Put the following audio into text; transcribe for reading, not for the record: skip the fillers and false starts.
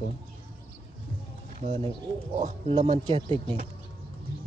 មើលនេះអូលមិនចេះតិចនេះ។